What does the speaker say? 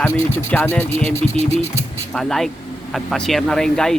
Aming YouTube channel, EMB TV. Pa-like at pa-share na rin, guys.